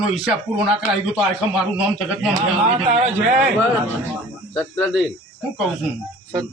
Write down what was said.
હિસાબ પૂરો ના કરાવી દઉં તો આખા મારું નામ જગતમાં. તારો જય. સત્યદીન. હું કહું છું.